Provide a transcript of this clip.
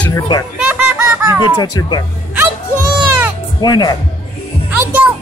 Her butt. You go touch her butt. I can't. Why not? I don't.